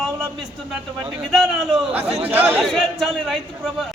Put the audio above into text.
అవలంబిస్తున్నటువంటి విధానాలు నశించాలి. రైతు.